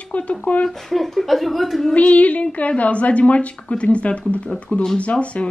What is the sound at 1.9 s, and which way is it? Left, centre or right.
A woman's voice, left.